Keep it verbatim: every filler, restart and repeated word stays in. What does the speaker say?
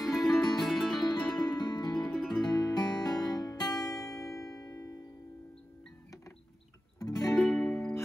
(no speech)